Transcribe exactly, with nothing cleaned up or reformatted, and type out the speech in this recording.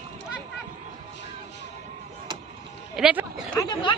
এটা।